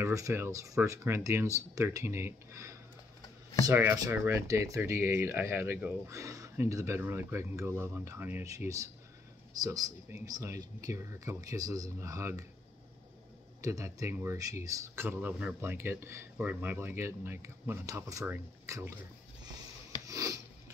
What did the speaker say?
Never fails. 1 Corinthians 13:8. Sorry, after I read day 38, I had to go into the bedroom really quick and go love on Tanya. She's still sleeping, so I give her a couple kisses and a hug. Did that thing where she's cuddled up in her blanket, or in my blanket, and I went on top of her and cuddled her.